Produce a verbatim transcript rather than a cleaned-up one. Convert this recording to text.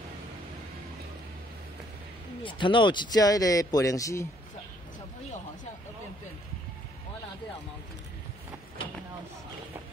头拄有一只彼个白灵丝。小小朋友好像二便便，我拿这条毛巾，还要洗。